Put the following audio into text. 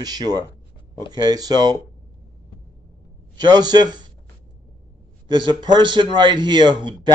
Sure. Okay, so Joseph, there's a person right here who